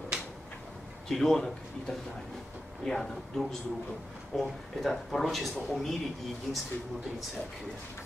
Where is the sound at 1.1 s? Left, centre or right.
Centre.